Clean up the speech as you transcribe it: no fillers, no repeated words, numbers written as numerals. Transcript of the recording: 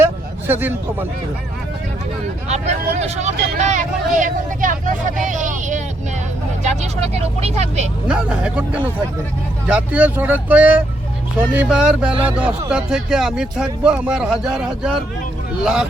সেদিন প্রমাণ করে। আপনার কর্মী সমর্থকরা এখন কি এখন থেকে আপনার সাথে এই জাতীয় সড়কের ওপরেই থাকবে? না না, এখন কেন থাকবে? জাতীয় সড়কে শনিবার বেলা 10টা থেকে আমি থাকবো। আমার হাজার হাজার লাখ।